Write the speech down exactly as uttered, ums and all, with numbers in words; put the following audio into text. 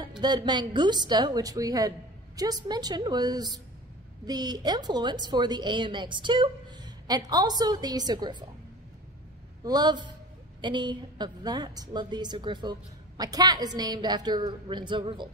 The Mangusta, which we had just mentioned, was the influence for the A M X two, and also the Iso Grifo. Love any of that. Love the Iso Grifo. My cat is named after Renzo Rivolta.